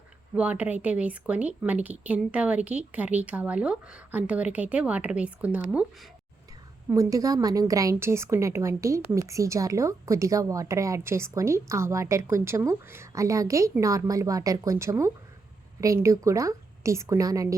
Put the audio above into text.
Water అయితే వేసుకొని మనకి ఎంతవరకు కర్రీ కావాలో అంతవరకు అయితే వాటర్ వేసుకుందాము. ముందుగా మనం గ్రైండ్ చేసుకున్నటువంటి మిక్సీ జార్లో కొద్దిగా వాటర్ యాడ్ చేసుకొని ఆ వాటర్ కొంచెము, అలాగే నార్మల్ వాటర్ కొంచెము, రెండు కూడా తీసుకున్నానండి.